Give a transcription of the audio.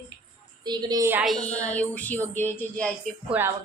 इकडे आई उशी वगैरेचे जे आहे ते खोळा.